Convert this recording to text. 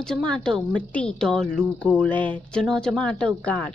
ကျမတို့မသိသောလူကိုလည်း ကျွန်တော်ကျမတို့က